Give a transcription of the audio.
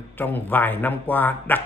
trong vài năm qua, đặc.